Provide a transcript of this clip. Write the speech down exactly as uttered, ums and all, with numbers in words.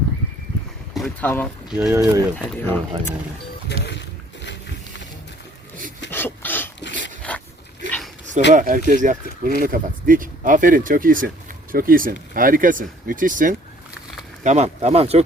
Tamam. Yo yo yo yo. Yo, hayır, hayır. Mustafa, herkes yaptı. Burnunu kapat. Dik. Aferin, çok iyisin. Çok iyisin. Harikasın. Müthişsin. Tamam tamam, çok.